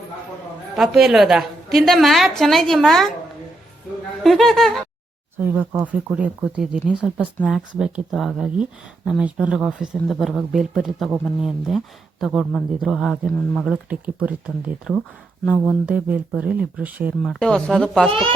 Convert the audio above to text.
ಪಾಪು ಎಲ್ಲೋದ? ತಿಂದಮ್ಮ, ಚೆನ್ನಾಗಿದ್ಯಮ್ಮ? ಸೊ ಇವಾಗ ಕಾಫಿ ಕುಡಿಯೋಕೆ ಕೂತಿದ್ದೀನಿ. ಸ್ವಲ್ಪ ಸ್ನ್ಯಾಕ್ಸ್ ಬೇಕಿತ್ತು, ಹಾಗಾಗಿ ನಮ್ಮ ಯಜಮಾನ್ರಿಗೆ ಆಫೀಸಿಂದ ಬರುವಾಗ ಬೇಲ್ಪುರಿ ತೊಗೊಬನ್ನಿ ಅಂದೆ, ತೊಗೊಂಡು ಬಂದಿದ್ರು. ಹಾಗೆ ನನ್ನ ಮಗಳಿಗೆ ಟಿಕ್ಕಿ ಪುರಿ ತಂದಿದ್ರು. ನಾವು ಒಂದೇ ಬೇಲ್ಪುರಿಲಿ ಇಬ್ಬರು ಶೇರ್ ಮಾಡ್ಕೊಂಡು ಹೊಸದು ಪಾಸ್ಬುಕ್.